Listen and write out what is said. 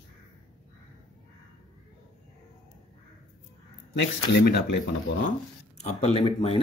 Next limit apply பண்ண போகிறோம். Upper limit minus.